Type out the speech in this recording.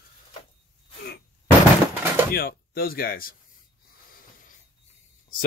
You know, those guys.